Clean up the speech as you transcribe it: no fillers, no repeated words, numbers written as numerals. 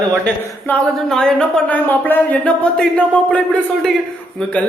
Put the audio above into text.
உடனே நாகார்ஜுன் நான் என்ன பண்ணேன் மாப்பிள்ள, என்ன பார்த்து என்ன மாப்பிள்ள இப்படி சொல்றீங்க, உங்க கல்யாணம்.